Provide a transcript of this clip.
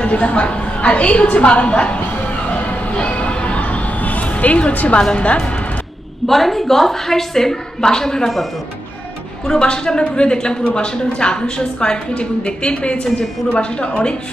যেটা হয়। আর এই হচ্ছে বারান্দা, এই হচ্ছে বারান্দা। বনানী গলফ হাইটসের বাসা ভাড়া কত? পুরো বাসাটা আমরা ঘুরে দেখলাম। পুরো বাসাটা হচ্ছে 1800 স্কোয়ার ফিট এবং দেখতেই পেয়েছেন যে পুরো বাসাটা অনেক